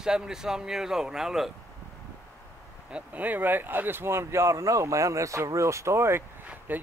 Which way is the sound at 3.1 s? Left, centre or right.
Right.